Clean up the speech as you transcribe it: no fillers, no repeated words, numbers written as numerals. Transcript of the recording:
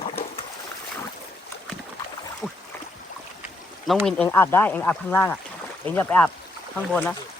น้องวินเองอาบได้เองอาบข้างล่างอ่ะ เองอย่าไปอาบข้างบนนะ